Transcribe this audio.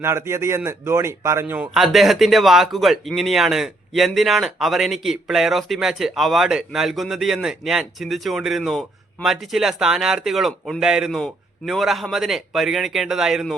നടത്തിയത് എന്ന് ധോണി പറഞ്ഞു. അദ്ദേഹത്തിന്റെ വാക്കുകൾ ഇങ്ങനെയാണ്: എന്തിനാണ് അവർ എനിക്ക് player of the match award നൽകുന്നത് എന്ന് ഞാൻ ചിന്തിച്ചുകൊണ്ടിരുന്നു. മറ്റു ചില സ്ഥാനാർത്ഥികളും ഉണ്ടായിരുന്നു. നൂർ അഹമ്മദിനെ പരിഗണിക്കേണ്ടതായിരുന്നു.